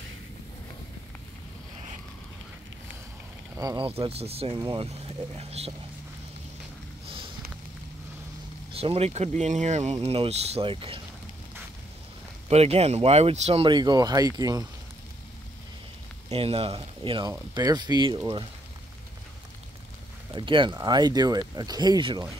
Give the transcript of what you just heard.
I don't know if that's the same one. So somebody could be in here and knows, like, but again, why would somebody go hiking in bare feet? Or again, I do it occasionally.